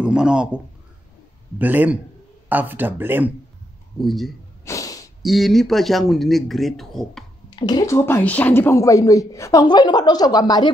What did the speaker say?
Mwana wako, blame after blame. Kunje ini pachangu ndine great hope. Great Hope haishandi panguva inoi. Panguva ino panoda kutsvagwa mari.